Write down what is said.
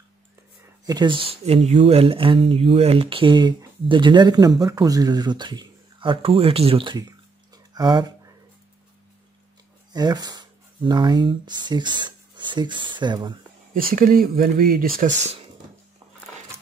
It is in ULN, ULK, the generic number 2003 or 2803 or F9667. Basically, when we discuss